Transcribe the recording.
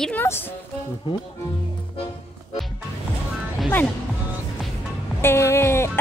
¿Irnos? Bueno.